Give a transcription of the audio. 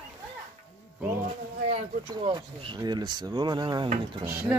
Bu Ko'chirib olibsizlar. Relsi bu mana bunday turadi.